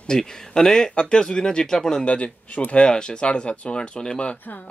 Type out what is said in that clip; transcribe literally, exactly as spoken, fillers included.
જી, અને અત્યાર સુધીના જેટલા પણ અંદાજે શો થયા હશે, સાડા સાતસો, આઠસો ને એમાં.